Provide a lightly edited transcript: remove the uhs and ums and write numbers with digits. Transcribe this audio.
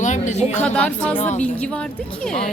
O kadar fazla bilgi vardı ki.